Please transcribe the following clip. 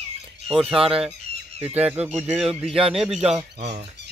और सारे इत्थै इक गुज्जर बीजा नेईं बीजा। हां।